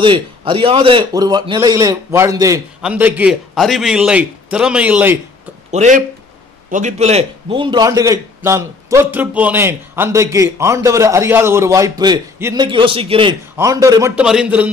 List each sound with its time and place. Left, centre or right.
0.0 s a man's voice: centre
5.7 s a man's voice: right; by 14.7 s centre